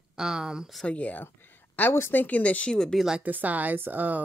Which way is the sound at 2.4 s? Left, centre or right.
Left.